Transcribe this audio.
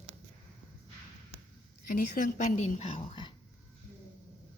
อันนี้เครื่องปั้นดินเผาค่ะ